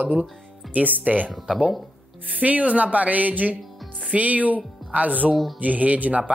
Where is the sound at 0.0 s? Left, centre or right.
Right.